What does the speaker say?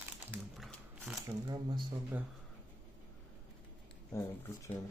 Dobra, wyciągamy sobie. Wróciłem.